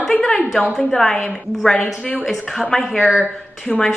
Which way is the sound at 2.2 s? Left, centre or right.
Centre.